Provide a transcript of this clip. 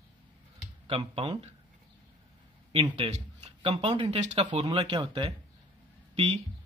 Compound interest. Compound interest का formula क्या होता है? P।